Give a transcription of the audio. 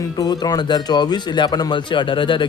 Into 3024, એટલે આપણને મળશે 18,000.